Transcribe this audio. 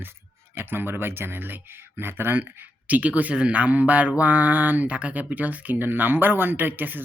এক নম্বরে বাইর জানাই লাই। মানে তারা ঠিকই কইছে যে নাম্বার 1 ঢাকা ক্যাপিটালস, কিন্তু নাম্বার 1টা হইতেছে।